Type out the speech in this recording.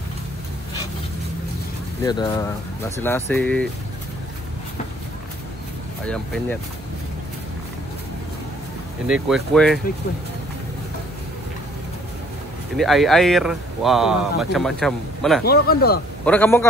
Ini ada nasi-nasi, ayam penyet. Ini kue-kue. Ini air-air. Wah, macam-macam. Mana? Orang kampung. Orang kampung.